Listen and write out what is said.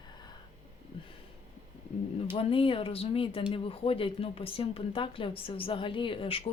Вони, розумієте, не виходять, ну, по сім пентаклів це взагалі шкуру.